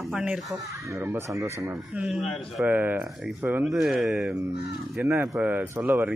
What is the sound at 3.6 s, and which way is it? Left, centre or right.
Speech, centre.